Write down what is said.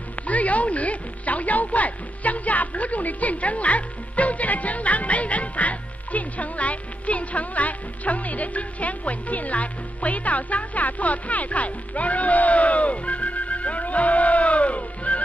只有你小妖怪，乡下不住你进城来，丢下个情郎没人睬。进城来，进城来，城里的金钱滚进来，回到乡下做太太。让路，让路。